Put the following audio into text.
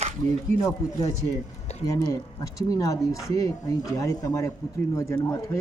દેવકીનો પુત્ર છે. એને અષ્ટમીના દિવસે અહીં જ્યારે તમારે પુત્રીનો જન્મ થયો.